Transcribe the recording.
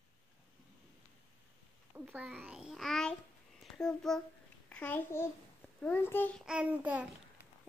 Bye. I Kubo Kai Munte Ande.